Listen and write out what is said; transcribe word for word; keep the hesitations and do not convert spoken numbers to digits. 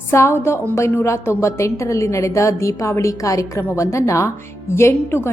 ಸಾವಿರದ ಒಂಬೈನೂರ ತೊಂಬತ್ತೆಂಟರಲ್ಲಿ ನಡೆದ ದೀಪಾವಳಿ ಕಾರ್ಯಕ್ರಮವೊಂದನ್ನು ಎಂಟು.